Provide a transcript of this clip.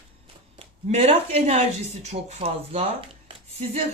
Merak enerjisi çok fazla. Size